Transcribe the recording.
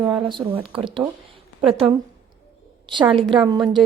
सुरुवात करतो. प्रथम शालिग्राम म्हणजे.